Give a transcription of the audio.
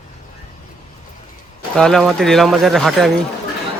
তাহলে আমাদের ইলামবাজারের হাটে আমি